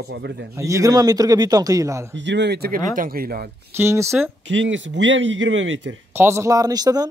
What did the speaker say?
Birdan. 20 metrga beton quyiladi. 20 metrga beton quyiladi. Keyingisi? Keyingisi bu ham 20 metr. Qoziqlari nechtadan?